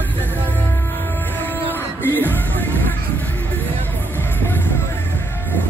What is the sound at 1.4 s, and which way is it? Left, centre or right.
Music, left.